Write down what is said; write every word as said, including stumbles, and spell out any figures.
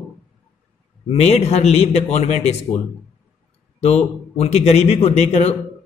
Made her leave the convent school. तो उनकी गरीबी को देखकर।